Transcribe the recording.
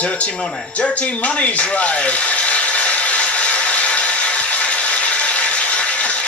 Dirty Money. Dirty Money's right.